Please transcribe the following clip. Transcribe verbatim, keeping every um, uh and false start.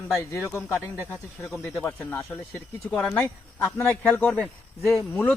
ভাই যেরকম কাটিং দেখাচ্ছে সেরকম দিতে পারছেন না, আসলে সে কিছু করার নাই। আপনারা খেয়াল করবেন যে মূলত।